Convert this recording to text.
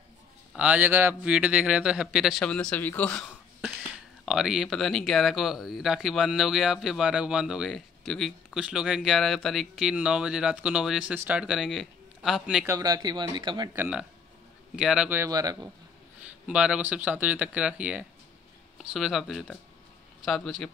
आज अगर आप वीडियो देख रहे हैं तो हैप्पी रक्षाबंधन सभी को। और ये पता नहीं 11 को राखी बांधोगे आप या 12 को बांधोगे, क्योंकि कुछ लोग हैं 11 तारीख की 9 बजे, रात को 9 बजे से स्टार्ट करेंगे। आपने कब राखी बांधी कमेंट करना, 11 को या 12 को। 12 को सिर्फ 7 बजे तक की राखी है, सुबह 7 बजे तक, 7 बज के।